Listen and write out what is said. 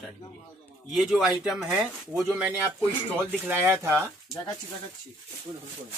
ये जो आइटम है वो जो मैंने आपको स्टॉल दिखलाया था, দেখাচ্ছি।